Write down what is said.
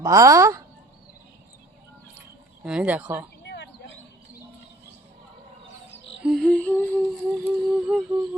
বা এই দেখো।